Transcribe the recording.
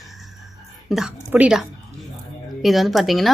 இந்தா புடிடா. இது வந்து பார்த்தீங்கன்னா.